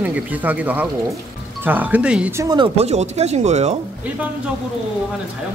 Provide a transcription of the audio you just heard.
게 비슷하기도 하고. 자, 근데 이 친구는 번식 어떻게 하신 거예요? 일반적으로 하는 자연